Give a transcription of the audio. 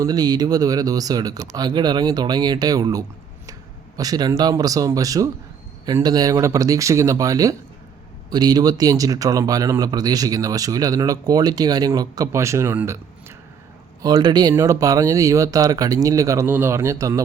മുതൽ 20 വരെ ദിവസം എടുക്കും. അകിടിറങ്ങി തുടങ്ങിയിട്ടേ ഉള്ളൂ. പശു രണ്ടാം പ്രസവം പശു. രണ്ട് നേരം കൂടെ പ്രതീക്ഷിക്കുന്ന പാല് ഒരു 25 ലിറ്ററോളം പാലാണ് നമ്മൾ പ്രതീക്ഷിക്കുന്ന പശുവിൽ. അതിനുള്ള ക്വാളിറ്റി കാര്യങ്ങളൊക്കെ പശുവിനുണ്ട്. ഓൾറെഡി എന്നോട് പറഞ്ഞത് 26 കടിഞ്ഞില്ല് കറന്നു എന്ന് പറഞ്ഞ് തന്ന.